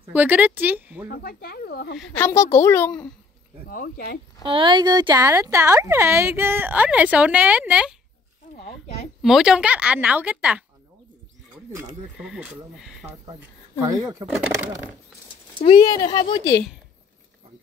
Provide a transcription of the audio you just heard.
왜 그랬지? Không có trái luôn, không có củ luôn. Ngộ chạy. ơi, 그 잘했다. 언니, 그 언니 손에 했네. Ngộ chạy. 뭐 좀 값 안 나오겠다. 위에는 해보지.